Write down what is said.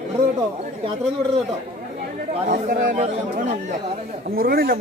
കേട്ടോ, യാത്ര വിടരുത് കേട്ടോ. മുറുകണില്ല.